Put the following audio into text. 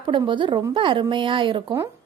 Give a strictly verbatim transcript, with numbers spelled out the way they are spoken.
சாப்பிடும்போது ரொம்ப அருமையாக இருக்கும்.